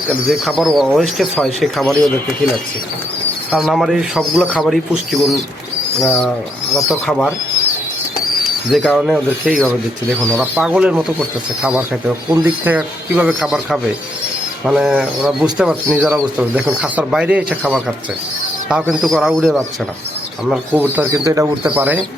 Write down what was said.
যে খাবার ওয়েস্টেজ হয় সেই খাবারই ওদেরকে খিলাচ্ছি, কারণ আমার এই সবগুলো খাবারই পুষ্টিগুণ গত খাবার, যে কারণে ওদেরকে এইভাবে দিচ্ছি। দেখুন ওরা পাগলের মতো করতেছে খাবার খাইতে, কোন দিক থেকে কীভাবে খাবার খাবে মানে ওরা বুঝতে পারছে, নিজেরা বুঝতে পারছে। দেখুন খাঁচার বাইরে এসে খাবার খাচ্ছে, তাও কিন্তু ওরা উড়ে যাচ্ছে না। আপনার কবুতর কিন্তু এটা উড়তে পারে।